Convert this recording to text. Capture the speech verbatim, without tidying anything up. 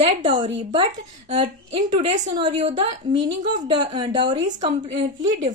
That dowry. But uh, in today's scenario, the meaning of dowry is completely different.